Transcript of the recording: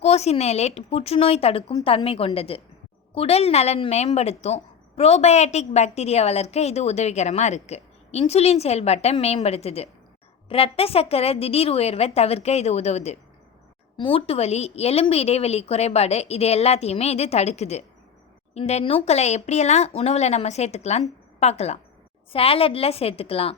குளுக்கோசினோலேட் புற்றுநோய் தடுக்கும் தன்மை கொண்டது. குடல் நலன் மேம்படுத்தும். ப்ரோபயாட்டிக் பாக்டீரியா வளர்க்க இது உதவிகரமாக இருக்குது. இன்சுலின் செயல்பாட்டை மேம்படுத்துது. இரத்த சர்க்கரை திடீர் உயர்வை தவிர்க்க இது உதவுது. மூட்டு வலி, எலும்பு இடைவெளி குறைபாடு இது எல்லாத்தையுமே இது தடுக்குது. இந்த நூக்களை எப்படியெல்லாம் உணவில் நம்ம சேர்த்துக்கலாம் பார்க்கலாம். சேலடில் சேர்த்துக்கலாம்.